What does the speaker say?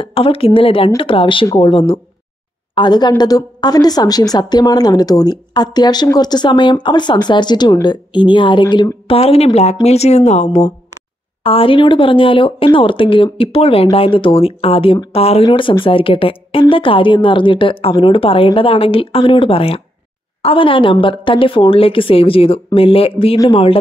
അവൾക്ക് ഇന്നലെ 2 പ്രാവശ്യം കോൾ വന്നു. അത് കണ്ടതും അവന്റെ സംശയം സത്യമാണെന്ന് അവന് തോന്നി. അത്യാവശ്യം കുറച്ച് സമയം അവൾ സംസാരിച്ചിട്ടുമുണ്ട്. ഇനി ആരെങ്കിലും പാറുവിനെ ബ്ലാക്ക്മെയിൽ ചെയ്തെന്നാവുമോ? ആര്യനോട് പറഞ്ഞാലോ എന്നോർത്തെങ്കിലും ഇപ്പോൾ വേണ്ട എന്ന് തോന്നി. ആദ്യം പാറുവിനോട് സംസാരിക്കട്ടെ. എന്താ കാര്യമെന്നറിഞ്ഞിട്ട് അവനോട് പറയേണ്ടതാണെങ്കിൽ അവനോട് പറയാം. അവൻ ആ നമ്പർ തന്റെ ഫോണിലേക്ക് സേവ് ചെയ്തു. മെല്ലെ വീണ്ടും അവളുടെ